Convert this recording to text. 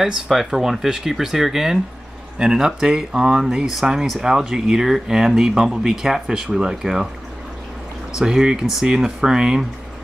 Guys, 541 Fishkeepers here again, and an update on the Siamese algae eater and the bumblebee catfish we let go. So here you can see in the frame,